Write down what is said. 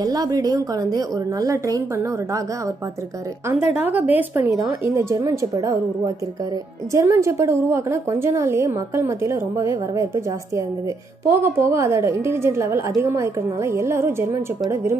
எல்லா பிரீடையும் கலந்து ஒரு நல்ல ட்ரெயின் பண்ண ஒரு டாகை அவர் பார்த்திருக்காரு. அந்த டாகை பேஸ் பண்ணி தான் இந்த ஜெர்மன் ஷெப்பர்டை அவர் உருவாக்கியிருக்காரு. ஜெர்மன் ஷெப்பர்டை உருவாக்குனா கொஞ்ச நாள்லயே மக்கள் மத்தியில ரொம்பவே வரவேற்பு ஜாஸ்தியா இருந்தது. போக போக அதோட இன்டெலிஜென்ட் லெவல் அதிகமா இருக்கிறதுனால எல்லாரும் ஜெர்மன் ஷெப்பர்டை விரும்பி